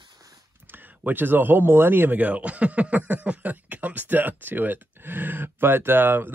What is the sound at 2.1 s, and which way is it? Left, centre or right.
Speech, right.